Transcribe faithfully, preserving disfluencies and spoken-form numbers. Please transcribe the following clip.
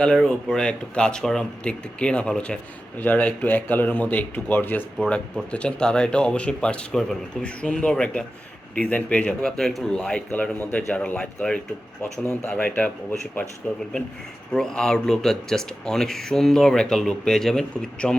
কালারের উপরে একটু কাজ করা দেখতে কে না ভালো চায়? যারা একটু এক কালারের মধ্যে একটু গর্জিয়াস প্রোডাক্ট পরতে চান, তারা এটা অবশ্যই পারচেস করে পারবেন। খুবই সুন্দর একটা ডিজাইন পেয়ে যাবে। আপনার একটু লাইট কালারের মধ্যে, যারা লাইট কালার একটু পছন্দ হন, তারা এটা অবশ্যই পারচেস করে ফেলবেন। পুরো আউটলুকটা জাস্ট অনেক সুন্দর একটা লুক পেয়ে যাবেন, খুবই চমৎকার।